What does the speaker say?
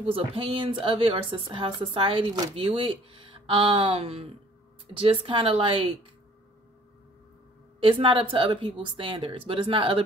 People's opinions of it or how society would view it. Just kind of like, it's not up to other people's standards, but it's not other